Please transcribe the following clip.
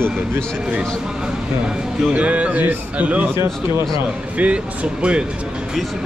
Сколько? 230. Здесь 150 килограмм. في صبيط.